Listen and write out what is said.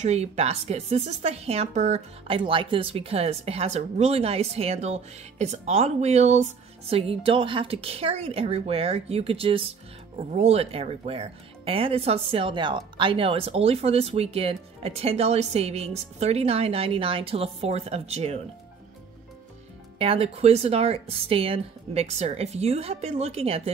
Baskets. This is the hamper. I like this because it has a really nice handle. It's on wheels, so you don't have to carry it everywhere. You could just roll it everywhere. And it's on sale now. I know it's only for this weekend, a $10 savings, $39.99 till the 4th of June. And the Cuisinart stand mixer. If you have been looking at